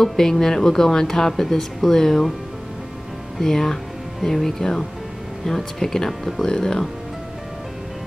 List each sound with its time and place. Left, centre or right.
0.0 s speech: centre
3.3 s speech: centre
6.4 s speech: centre